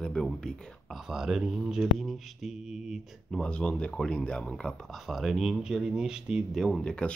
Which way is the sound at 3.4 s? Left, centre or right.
Left.